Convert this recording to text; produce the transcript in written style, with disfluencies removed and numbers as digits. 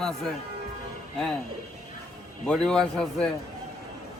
আছে, হ্যাঁ, body wash আছে।